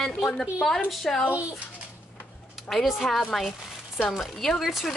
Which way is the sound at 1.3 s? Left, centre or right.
Right.